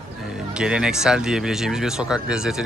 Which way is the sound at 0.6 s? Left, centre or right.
Centre.